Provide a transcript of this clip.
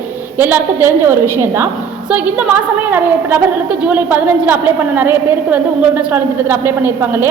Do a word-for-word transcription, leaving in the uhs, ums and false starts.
எல்லாருக்கும் தெரிஞ்ச ஒரு விஷயம் தான். ஸோ இந்த மாதமே நிறைய நபர்களுக்கு ஜூலை பதினஞ்சில் அப்ளை பண்ண நிறைய பேருக்கு வந்து உங்களுடன் ஸ்டாலின் திட்டத்தில் அப்ளை பண்ணியிருப்பாங்க இல்லையா?